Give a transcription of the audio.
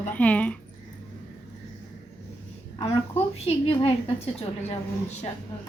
হ্যাঁ। আমরা খুব শীঘ্রই ভাইয়ের কাছে চলে যাব ইনশাআল্লাহ।